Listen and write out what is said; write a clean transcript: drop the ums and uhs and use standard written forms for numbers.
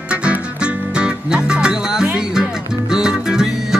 Till I feel the thrill.